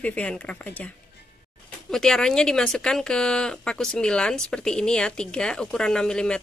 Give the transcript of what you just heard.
Vivi Handcraft aja. Mutiaranya dimasukkan ke paku 9 seperti ini ya, 3, ukuran 6 mm.